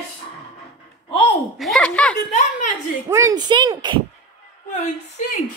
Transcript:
Oh, whoa, look at that magic! We're in sync. We're in sync.